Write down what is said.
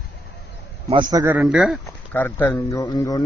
மஸ்தகம் ரெண்டு கரெக்டாக இங்கே ஒன்று.